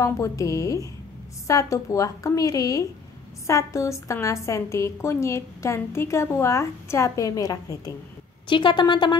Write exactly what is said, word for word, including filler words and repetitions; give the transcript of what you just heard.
Bawang putih, satu buah kemiri, satu setengah senti kunyit, dan tiga buah cabai merah keriting. Jika teman-teman